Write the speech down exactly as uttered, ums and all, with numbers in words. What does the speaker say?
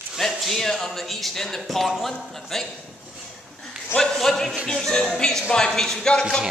That's here on the east end of Portland, I think. Let, let's introduce it piece by piece. We got a couple.